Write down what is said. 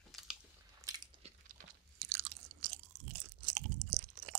(no speech)